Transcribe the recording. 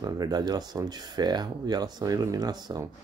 Na verdade, elas são de ferro e elas são iluminação.